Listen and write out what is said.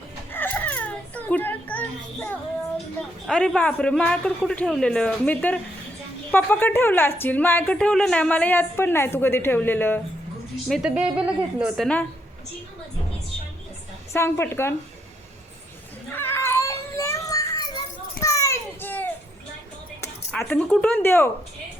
अरे बापरे, माझ्याकडे कुठे ठेवलेलं? मी तर पप्पाकडे ठेवलं असतील, माझ्याकडे ठेवलं नाही. मला याद पण नाही तू कधी ठेवलेलं. मी तर बेबीला घेतलं होतं ना. सांग पटकन. आता मी कुठून देऊ?